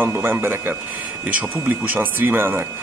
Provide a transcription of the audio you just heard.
Random embereket, és ha publikusan streamelnek,